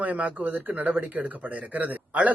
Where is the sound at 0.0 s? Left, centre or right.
Right.